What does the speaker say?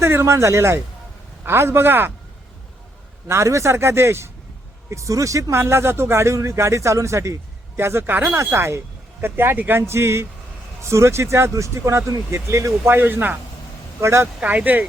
निर्माण झालेला आहे. आज बघा, नॉर्वेसारखा देश एक सुरक्षित मानला जातो गाडी गाडी चालवण्यासाठी. त्याचं कारण असं आहे का त्या ठिकाणची सुरक्षेच्या दृष्टिकोनातून घेतलेली उपाययोजना, कडक कायदे.